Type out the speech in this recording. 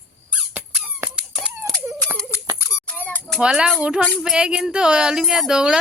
খোলা উঠোন পেয়ে কিন্তু অলিভিয়া দৌড়া।